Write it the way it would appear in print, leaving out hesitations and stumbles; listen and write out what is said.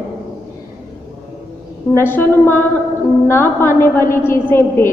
नशोनुमा ना पाने वाली चीज़ें।